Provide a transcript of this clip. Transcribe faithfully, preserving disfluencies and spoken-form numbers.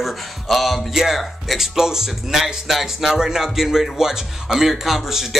Um, yeah, explosive, nice, nice. Now, right now, I'm getting ready to watch Amir Khan versus.